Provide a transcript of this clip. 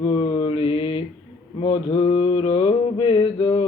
গুলি মধুর বেদ।